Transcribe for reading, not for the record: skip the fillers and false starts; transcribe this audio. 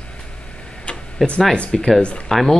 It's nice because I'm